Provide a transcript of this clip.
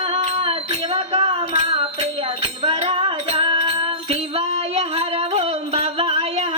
శివకామా ప్రియ శివరాజా. శివాయ హర ఓం భవాయ.